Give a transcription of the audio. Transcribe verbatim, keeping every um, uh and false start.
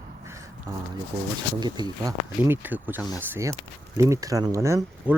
아, 요거 자동 개폐기가 limit 고장 났어요. Limit라는 거는.